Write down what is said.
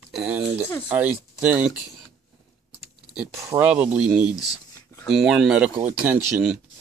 And I think it probably needs more medical attention.